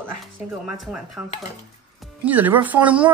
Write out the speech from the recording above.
来，先给我妈盛碗汤喝。你这里边放的馍。